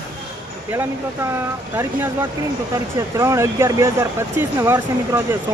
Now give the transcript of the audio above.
તો પહેલાં મિત્રો, તારીખની આજ વાત કરીએ ને તો તારીખ છે 3/11/2025ને વાર છે મિત્રો આજે.